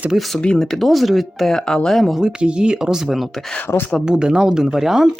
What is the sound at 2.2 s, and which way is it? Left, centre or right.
Speech, centre.